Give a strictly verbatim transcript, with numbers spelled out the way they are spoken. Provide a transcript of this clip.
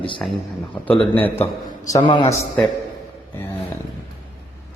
Design. Ano, katulad nito. Sa mga step. Ayan.